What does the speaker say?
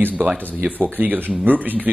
Diesem Bereich, dass wir hier vor kriegerischen, möglichen